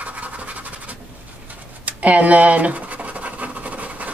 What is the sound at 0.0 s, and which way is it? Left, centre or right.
Scratch, right.